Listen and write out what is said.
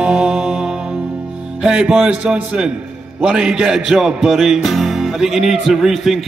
Hey, Boris Johnson, why don't you get a job, buddy? I think you need to rethink.